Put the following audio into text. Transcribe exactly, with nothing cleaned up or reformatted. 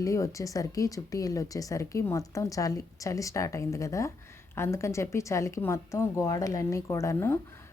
వచ్చేసరికి చుట్టి వెళ్ళి వచ్చేసరికి మొత్తం చలి చలి స్టార్ట్ అయింది కదా, అందుకని చెప్పి చలికి మొత్తం గోడలన్నీ కూడాను.